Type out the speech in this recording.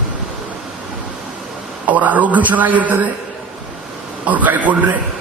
ಅವರ ಆರೋಗ್ಯ ಚೆನ್ನಾಗಿರ್ತದೆ ಅವ್ರು ಕಾಯ್ಕೊಂಡ್ರೆ.